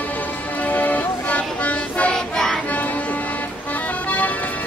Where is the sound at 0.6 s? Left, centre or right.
Left.